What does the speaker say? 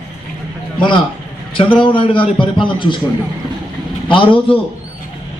మన చంద్రబాబు నాయుడు గారి పరిపాలన చూసుకోండి. ఆ రోజు.